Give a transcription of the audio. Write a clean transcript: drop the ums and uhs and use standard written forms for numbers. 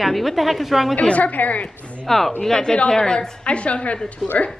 Gabby, what the heck is wrong with you? It was her parents. Oh, you got good parents. They did all the work. I showed her the tour.